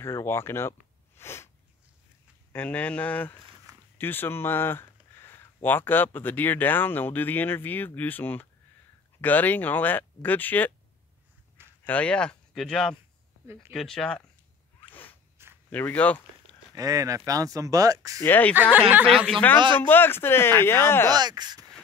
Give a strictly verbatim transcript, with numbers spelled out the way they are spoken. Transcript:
Her walking up, and then uh, do some uh, walk up with the deer down. Then we'll do the interview, do some gutting and all that good shit. Hell yeah. Good job. Good shot. There we go. And I found some bucks. Yeah, you found, you found, you found some, bucks. Some bucks today. yeah. I found bucks.